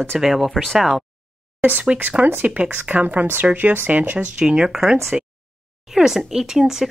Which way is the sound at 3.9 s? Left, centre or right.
Right.